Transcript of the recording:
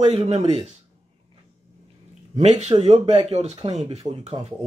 Always remember this. Make sure your backyard is clean before you come for